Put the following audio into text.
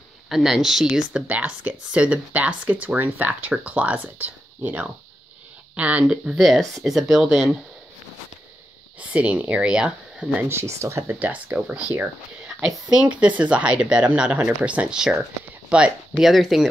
And then she used the baskets. So the baskets were in fact her closet, you know. And this is a built-in sitting area. And then she still had the desk over here. I think this is a hide-a-bed. I'm not 100% sure. But the other thing that